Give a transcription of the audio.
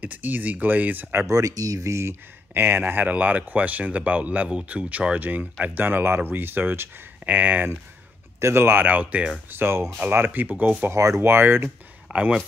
It's EasyGlaze. I brought an EV and I had a lot of questions about level 2 charging. I've done a lot of research and there's a lot out there. So a lot of people go for hardwired. I went